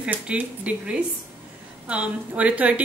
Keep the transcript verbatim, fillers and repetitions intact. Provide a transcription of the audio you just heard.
Fifty degrees ஒரு thirty.